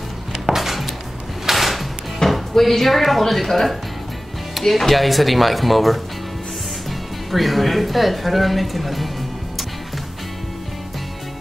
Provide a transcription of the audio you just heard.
Wait, did you ever get a hold of Dakota? Yeah, he said he might come over. Brianna, how do I make another one?